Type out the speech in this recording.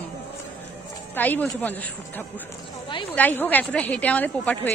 তাই বলছো 50 ফুট ঠাকুর। যাই হোক, এতটা হেঁটে আমাদের পোপাট হয়ে।